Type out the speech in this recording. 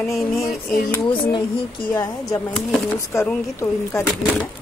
मैंने इन्हें यूज़ नहीं किया है, जब मैं इन्हें यूज़ करूँगी तो इनका रिव्यू मैं।